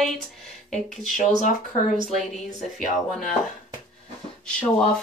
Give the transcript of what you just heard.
It shows off curves, ladies, if y'all wanna show off.